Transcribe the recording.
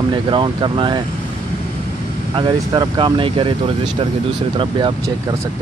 हमने ग्राउंड करना है। अगर इस तरफ काम नहीं करे तो रजिस्टर के दूसरी तरफ भी आप चेक कर सकते।